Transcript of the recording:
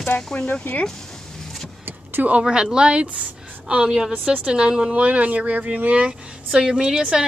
Back window here. Two overhead lights. You have assist and 911 on your rear view mirror. So your media center.